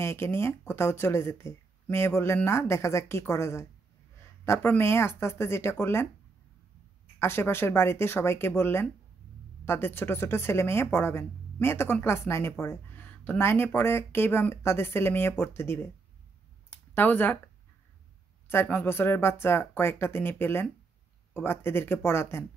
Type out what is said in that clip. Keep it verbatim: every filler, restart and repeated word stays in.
মেয়েকে নিয়ে কোথাও চলে যেতে। মেয়ে বললেন, না, দেখা যাক কী করা যায়। তারপর মেয়ে আস্তে আস্তে যেটা করলেন, আশেপাশের বাড়িতে সবাইকে বললেন তাদের ছোট ছোট ছেলে মেয়ে পড়াবেন। মেয়ে তখন ক্লাস নাইনে পড়ে, তো নাইনে পড়ে কেই বা তাদের ছেলে মেয়ে পড়তে দিবে। তাও যাক, চার পাঁচ বছরের বাচ্চা কয়েকটা তিনি পেলেন, এদেরকে পড়াতেন।